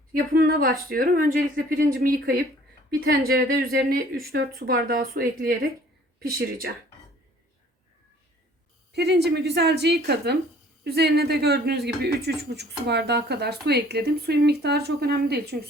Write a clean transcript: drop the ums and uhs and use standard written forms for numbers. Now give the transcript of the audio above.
Yapımına başlıyorum. Öncelikle pirincimi yıkayıp bir tencerede üzerine 3-4 su bardağı su ekleyerek pişireceğim. Pirincimi güzelce yıkadım. Üzerine de gördüğünüz gibi 3-3,5 su bardağı kadar su ekledim. Suyun miktarı çok önemli değil çünkü